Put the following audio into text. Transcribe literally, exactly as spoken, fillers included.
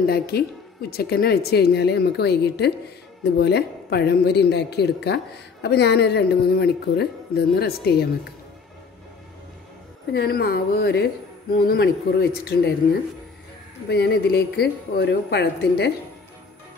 ഉണ്ടാക്കി ഉച്ചക്കന്നെ വെച്ച് കഴിഞ്ഞാൽ നമുക്ക് വൈകിട്ട് ഇതുപോലെ പഴംപൊരി ഉണ്ടാക്കിയെടുക്കാം. അപ്പോൾ ഞാനൊരു രണ്ട് മൂന്ന് മണിക്കൂർ ഇതൊന്ന് റെസ്റ്റ് ചെയ്യാൻ വെക്കാം. അപ്പോൾ ഞാൻ മാവ് ഒരു മൂന്ന് മണിക്കൂർ വെച്ചിട്ടുണ്ടായിരുന്നു. അപ്പോൾ ഞാൻ ഇതിലേക്ക് ഓരോ പഴത്തിന്റെ